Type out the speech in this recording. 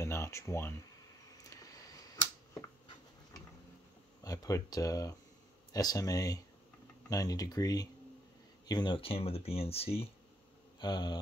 Notch1. I put SMA 90 degree, even though it came with a BNC.